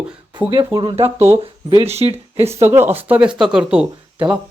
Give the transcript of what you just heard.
फुगे फोडून टाकतो, बेडशीट हे सगळं अस्ताव्यस्त करतो. त्याला.